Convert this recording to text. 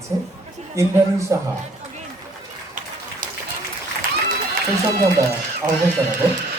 ইন্দ্রাণী সাহা। সেই সঙ্গে আমরা আহ্বান জানাবো।